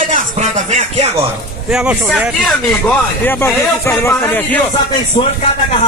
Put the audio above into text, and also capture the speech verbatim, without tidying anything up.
Das plantas, vem aqui agora. Tem a lanchonete. Isso aqui, amigo, olha. Tem a banquinha que serve lanche também aqui, ó. Deus abençoando cada garrafa.